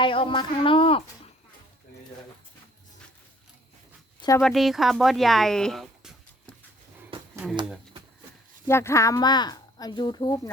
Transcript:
ออกมาข้างนอก สวัสดีค่ะบอสใหญ่ อยากถามว่า YouTube.